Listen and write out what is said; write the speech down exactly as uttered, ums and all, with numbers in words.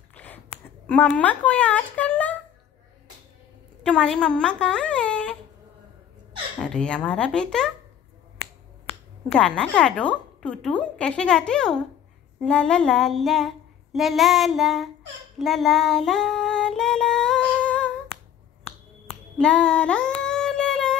मम्मा को याद कर ला। तुम्हारी मम्मा कहाँ है? अरे हमारा बेटा गाना गा दो। टूटू कैसे गाते हो? ला ला ला ला ला ला ला ला ला ला ला ला ला ला ला।